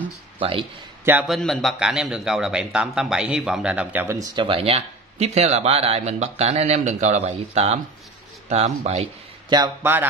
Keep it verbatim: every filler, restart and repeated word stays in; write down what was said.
bảy. Trà Vinh mình bắt cả anh em đường cầu là bảy tám tám bảy, hy vọng là đồng Trà Vinh sẽ cho về nha. Tiếp theo là ba đài, mình bắt cả anh em đường cầu là bảy tám tám bảy. Chào ba đài.